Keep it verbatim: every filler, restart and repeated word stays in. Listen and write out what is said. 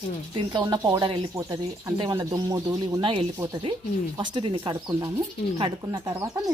దీంట్లో ఉన్న పౌడర్ వెళ్ళిపోతుంది. అంటే ఏమన్నా దుమ్ము ధూళి ఉన్నా వెళ్ళిపోతుంది. ఫస్ట్ దీన్ని కడుక్కుందాము. కడుక్కున్న తర్వాత.